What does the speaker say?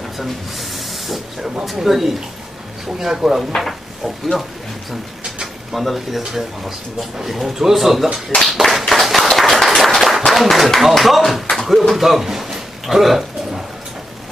아무튼 제가 뭐 특별히 소개할 거라고는 없고요. 아무튼 만나 뵙게 돼서 대단히 반갑습니다. 예, 좋았어. 감사합니다. 예. 다음 문제, 다음. 다음! 그래, 우리 다음. 그래.